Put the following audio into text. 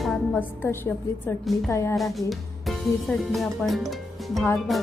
छान मस्त अशी आपली चटणी तयार आहे. ही चटणी आपण भात.